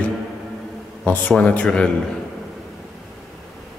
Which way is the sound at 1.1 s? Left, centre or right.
Centre.